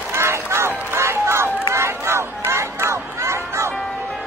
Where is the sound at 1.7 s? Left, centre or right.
Right.